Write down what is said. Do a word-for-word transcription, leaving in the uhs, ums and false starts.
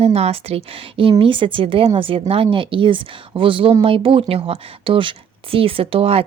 Настрій, і місяць іде на з'єднання із вузлом майбутнього. Тож ці ситуації.